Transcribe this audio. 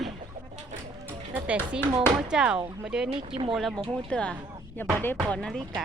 ตั้งแต่ 4 โมงเมื่อเจ๊า มาเดี๋ยวนี้กี่โมงแล้วบ่ฮู้เตื้อ ยังบ่ได้ผ่อนาฬิกา